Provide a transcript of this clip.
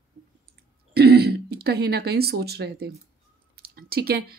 कहीं ना कहीं सोच रहे थे, ठीक है।